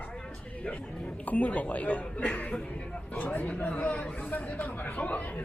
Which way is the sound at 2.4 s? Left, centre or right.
Left.